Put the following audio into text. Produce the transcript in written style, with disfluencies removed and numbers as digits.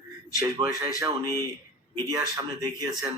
শেষ বয়সে এসে উনি মিডিয়ার সামনে দেখিয়েছেন।